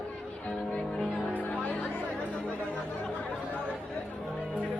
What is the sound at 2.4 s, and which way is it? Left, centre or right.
Chatter, left.